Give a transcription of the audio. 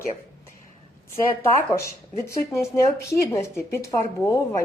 Це також відсутність необхідності підфарбовування.